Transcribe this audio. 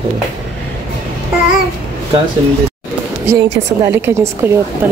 Gente, a sandália que a gente escolheu para